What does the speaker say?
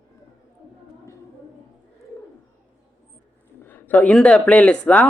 So இந்த playlist தான்.